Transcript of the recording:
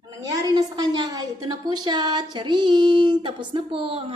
Ang nangyari na sa kanya ay ito na po siya. Charing! Tapos na po ang